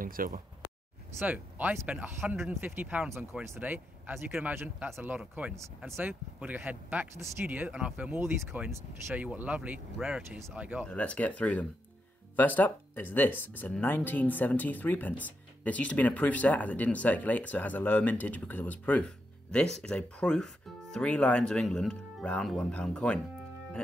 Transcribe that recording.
Silver. So, I spent £150 on coins today. As you can imagine, that's a lot of coins. And so, we're going to head back to the studio and I'll film all these coins to show you what lovely rarities I got. So let's get through them. First up is this. It's a 1970 threepence. This used to be in a proof set as it didn't circulate, so it has a lower mintage because it was proof. This is a proof 3 Lions of England round £1 coin. And